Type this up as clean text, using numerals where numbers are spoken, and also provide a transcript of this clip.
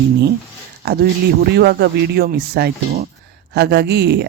ಅದು ಇಲ್ಲಿ ಹುರಿಯುವಾಗ video miss ಆಯಿತು, ಹಾಗಾಗಿ.